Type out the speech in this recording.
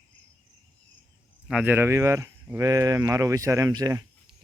આજે રવિવાર. હવે મારો વિચાર એમ છે.